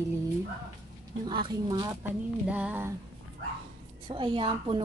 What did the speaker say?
Ng aking mga paninda. So, ayan, puno.